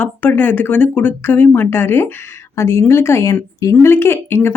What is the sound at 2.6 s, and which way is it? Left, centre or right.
Speech, left.